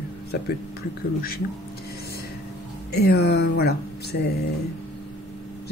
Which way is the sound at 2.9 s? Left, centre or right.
Left.